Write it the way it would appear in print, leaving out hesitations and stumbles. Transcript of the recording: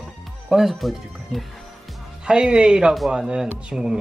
꺼내서 보여드릴까요? 예. 하이웨이라고 하는 친구입니다.